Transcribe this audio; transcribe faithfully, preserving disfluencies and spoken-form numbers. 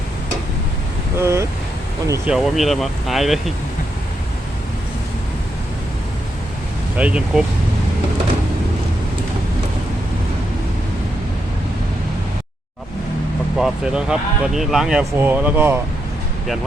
เออวันนี้เขียวว่ามีอะไรมาหายเลย ใช้จนครบ ครับประกอบเสร็จแล้วครับ ตอนนี้ล้าง air flow แล้วก็เปลี่ยน